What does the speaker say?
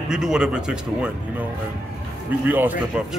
We do whatever it takes to win, and we all step up.